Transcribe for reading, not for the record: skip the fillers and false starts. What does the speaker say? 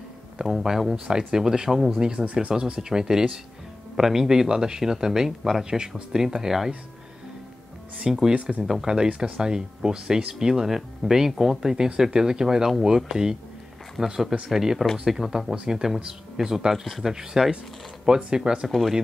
Então vai em alguns sites aí, eu vou deixar alguns links na descrição se você tiver interesse. Pra mim veio lá da China também, baratinho, acho que uns R$ 30. 5 iscas, então cada isca sai por 6 pila, né? Bem em conta e tenho certeza que vai dar um up aí na sua pescaria. Pra você que não tá conseguindo ter muitos resultados com iscas artificiais, pode ser com essa colorida.